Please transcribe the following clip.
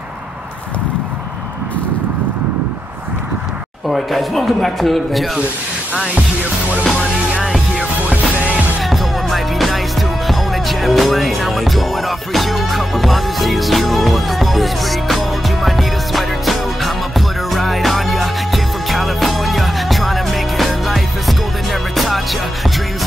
Alright guys, welcome back to another adventure. Yo, I ain't here for the money, I ain't here for the fame. Though it might be nice to own a jet plane, I'ma do it all for you. Come along and see it's true, but the world is pretty cold, you might need a sweater too. I'ma put a ride on ya, kid from California, trying to make it in life, in school they never taught ya. Dreams.